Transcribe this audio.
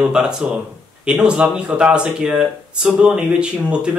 Barcelonu. Jednou z hlavních otázek je, co bylo největším motivem.